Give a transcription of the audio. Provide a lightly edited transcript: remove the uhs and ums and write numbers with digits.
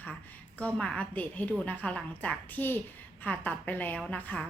ก็มาอัปเดตให้ดูนะคะ หลังจากที่ผ่าตัดไปแล้วนะคะ